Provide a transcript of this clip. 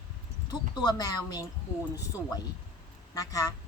ทุกตัวแมวเมนคูนสวย นะคะ